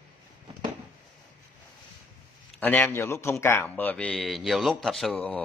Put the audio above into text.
Anh em nhiều lúc thông cảm, bởi vì nhiều lúc thật sự.